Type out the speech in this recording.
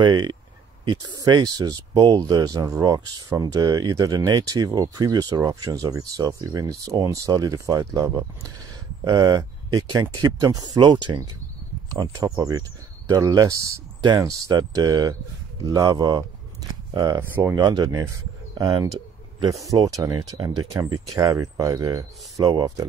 Way it faces boulders and rocks from either the native or previous eruptions of itself, even its own solidified lava. It can keep them floating on top of it. They're less dense than the lava flowing underneath, and they float on it and they can be carried by the flow of the